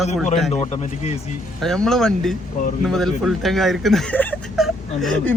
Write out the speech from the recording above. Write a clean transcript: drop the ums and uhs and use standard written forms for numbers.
കുറേ ഉണ്ട്, automatic AC. നമ്മളെ വണ്ടി ഇന്ന് മുതൽ ഫുൾ ടാങ്ക് ആയിരിക്കുന്നു.